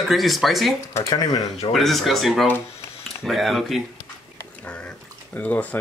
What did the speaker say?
Crazy spicy. I can't even enjoy it. But it's disgusting, bro. Like, low key. All right. Let's go.